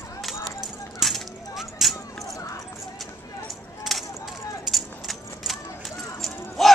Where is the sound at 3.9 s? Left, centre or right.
Centre.